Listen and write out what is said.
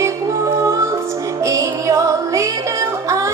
Worlds in your little.